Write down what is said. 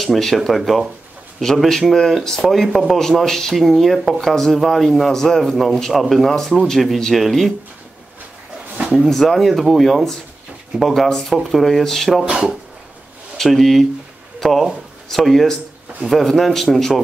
Się tego, żebyśmy swojej pobożności nie pokazywali na zewnątrz, aby nas ludzie widzieli, zaniedbując bogactwo, które jest w środku, czyli to, co jest wewnętrznym człowiekiem.